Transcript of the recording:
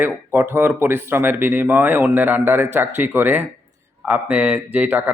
কঠোর পরিশ্রমের বিনিময়ে অন্যের আন্ডারে চাকরি করে আপনি যেই টাকা।